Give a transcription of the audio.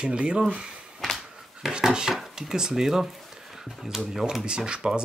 Leder, richtig dickes Leder. Hier sollte ich auch ein bisschen sparsam.